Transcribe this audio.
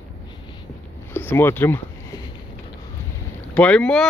Смотрим. Поймал!